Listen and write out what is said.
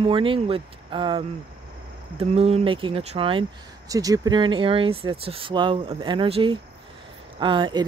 Morning with the moon making a trine to Jupiter in Aries. That's a flow of energy. It